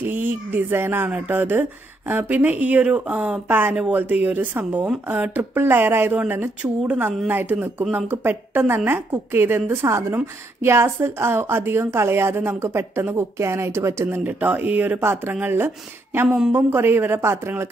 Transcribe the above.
Sleek ഡിസൈനാണ് കേട്ടോ അത്. പിന്നെ ഈ ഒരു പാന് പോലത്തെ ഈ ഒരു സംഭവം ട്രിപ്പിൾ ലെയർ ആയതുകൊണ്ട് തന്നെ ചൂട് നന്നായിട്ട് നിൽക്കും. നമുക്ക് പെട്ടെന്ന് തന്നെ കുക്ക് ചെയ്ത് എന്ത് സാധനവും ഗ്യാസ് അധികം കളയാതെ നമുക്ക് പെട്ടെന്ന് കുക്ക് ചെയ്യാനായിട്ട് പറ്റുന്നുണ്ട് കേട്ടോ ഈ ഒരു പാത്രങ്ങളിൽ. ഞാൻ മുമ്പും കുറേ ഇവരുടെ പാത്രങ്ങളൊക്കെ